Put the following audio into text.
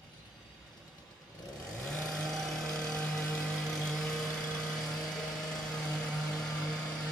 (no speech)